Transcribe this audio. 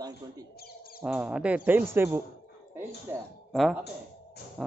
అంటే tiles type.